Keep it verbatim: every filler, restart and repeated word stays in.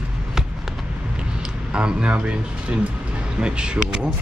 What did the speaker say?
Um, now be in, in, make sure.